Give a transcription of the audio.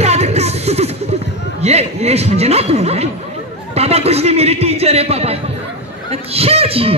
ये संजना कौन है? पापा कुछ नहीं, मेरी टीचर है पापा। अच्छा जी।